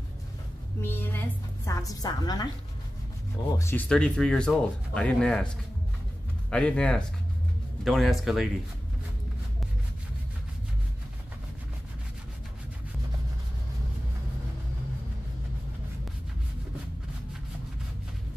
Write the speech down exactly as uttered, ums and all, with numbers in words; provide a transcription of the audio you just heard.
มีนะสามสิบสามแล้วนะ Oh, she's thirty-three years old. I didn't ask. I didn't ask. Don't ask a lady.